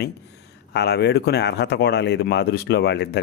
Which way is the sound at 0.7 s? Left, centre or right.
Left.